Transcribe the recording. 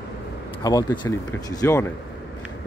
A volte c'è l'imprecisione.